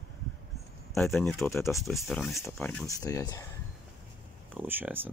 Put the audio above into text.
А это не тот, это с той стороны стопарь будет стоять. Получается.